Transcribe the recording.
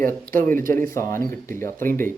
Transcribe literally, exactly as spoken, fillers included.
എത്ര വലിച്ചാലും ഈ സാധനം കിട്ടില്ല, അത്രയും ടൈറ്റ്.